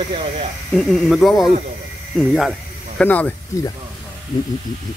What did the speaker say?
ဆရာတော်ဗျာ မသွားပါဘူး။ရတယ်ခဏပဲကြည့်တာ။